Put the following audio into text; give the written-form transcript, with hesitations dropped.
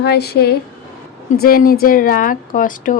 হয় সে যে নিজের রাগ, কষ্ট।